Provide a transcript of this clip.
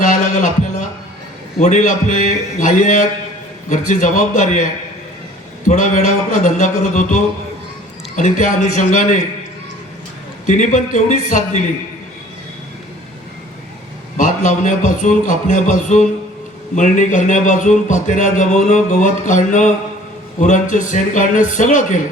जायला लागेल आपल्याला. वडील आपले नाही आहेत, घरची जबाबदारी आहे. थोडा वेडावाकडा धंदा करत होतो आणि त्या अनुषंगाने तिने पण तेवढीच साथ दिली. भात लावण्यापासून, कापण्यापासून, मळणी करण्यापासून, पातेऱ्या जमवणं, गवत काढणं, गुरांचे शेण काढणं, सगळं केलं.